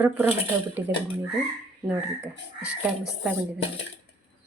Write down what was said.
ಪೂರ ಪೂರ ಹೊಟ್ಟೋಗ್ಬಿಟ್ಟಿದೆ ಬೋಗಣಿದು. ನೋಡ್ರಿ ಈಗ ಎಷ್ಟು ಮಸ್ತಾಗಿ ಬಂದಿದೆ ನೋಡಿರಿ.